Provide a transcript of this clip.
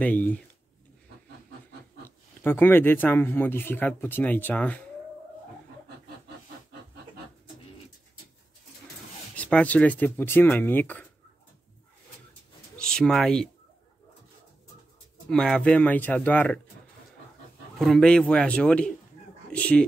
Porumbei. După cum vedeți, am modificat puțin aici. Spațiul este puțin mai mic și mai avem aici doar porumbei voiajori și